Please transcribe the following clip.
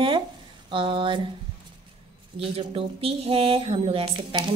और ये जो टोपी है हम लोग ऐसे पहन।